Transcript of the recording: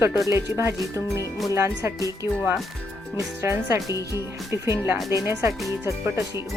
कटोरल्याची भाजी तुम्ही मुलांसाठी किंवा मिस्टरांसाठी ही टिफिनला देण्यासाठी झटपट अशी.